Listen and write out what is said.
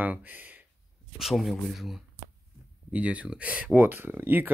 Что у меня вылезло? Иди отсюда. Вот. И,